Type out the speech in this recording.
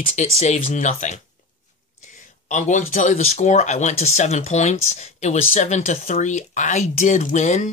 It saves nothing. I'm going to tell you the score. I went to 7 points. It was 7-3. I did win.